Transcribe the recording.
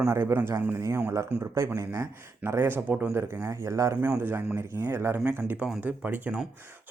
நிறைய பேர் ஜாயின் பண்ணியிருந்தீங்க. அவங்க எல்லாருக்கும் ரிப்ளை பண்ணியிருந்தேன். நிறைய சப்போர்ட் வந்து இருக்குங்க. எல்லாருமே வந்து ஜாயின் பண்ணியிருக்கீங்க. எல்லாருமே கண்டிப்பாக வந்து படிக்கணும்.